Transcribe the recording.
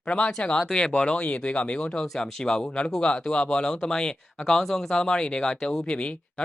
ပထမအချက်ကသူ့ရဲ့ဘောလုံးအရည်အသွေးကမေးခွန်းထုတ်စရာမရှိပါဘူး။နောက်တစ်ခုကသူဟာဘောလုံးသမိုင်းရဲ့အကောင်းဆုံးကစားသမားတွေထဲကတဦးဖြစ်ပြီးနောက်